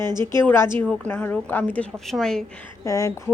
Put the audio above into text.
যে কেউ রাজি হোক না হোক, আমি তো সবসময়।